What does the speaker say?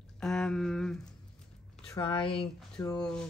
I'm trying to